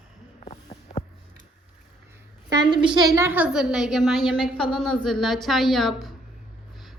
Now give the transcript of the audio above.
Sen de bir şeyler hazırla Egemen. Yemek falan hazırla. Çay yap.